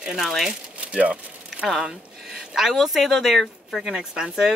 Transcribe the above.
In LA. Yeah. I will say though, they're freaking expensive.